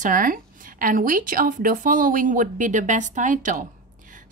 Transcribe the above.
And which of the following would be the best title?